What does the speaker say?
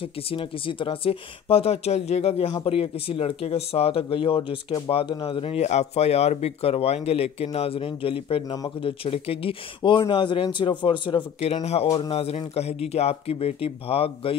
किसी न किसी तरह से पता चल जाएगा कि यहाँ पर ये किसी लड़के के साथ गई है और जिसके बाद नाज़रीन ये FIR भी करवाएंगे। लेकिन नाज़रीन जली पे नमक जो छिड़केगी वो नाज़रीन सिर्फ और सिर्फ किरण है और नाज़रीन कहेगी कि आपकी बेटी भाग गई।